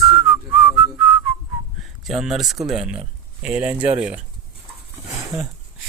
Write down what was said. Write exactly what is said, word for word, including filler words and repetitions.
Canları sıkılıyor onlar. Eğlence arıyorlar.